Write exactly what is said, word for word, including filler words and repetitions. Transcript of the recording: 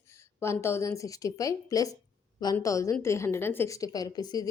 One thousand sixty five plus one thousand three hundred and sixty five rupees. ఇది.